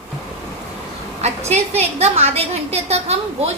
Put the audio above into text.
अच्छे से एकदम आधे घंटे तक हम गोश्त।